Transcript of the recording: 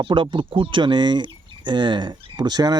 అప్పుడప్పుడు కూర్చొని ఇప్పుడు సేన.